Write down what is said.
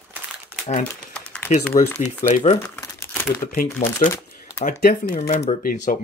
And here's the roast beef flavor with the pink monster. I definitely remember it being salt.